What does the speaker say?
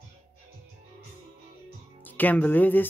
You can't believe this.